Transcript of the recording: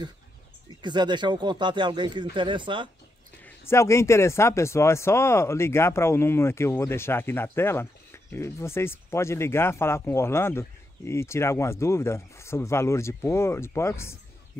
Se quiser deixar o contato em alguém que interessar. Se alguém interessar, pessoal, é só ligar para o número que eu vou deixar aqui na tela. Vocês podem ligar, falar com o Orlando e tirar algumas dúvidas sobre valores de porcos.